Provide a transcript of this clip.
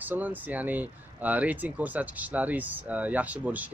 Excellence, ya'ni reyting ko'rsatkichlaringiz yaxshi bo'lishi.